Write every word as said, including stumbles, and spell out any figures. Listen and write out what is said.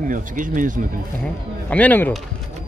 Меёфтигиш минус мекунем. Ҳамин номеро.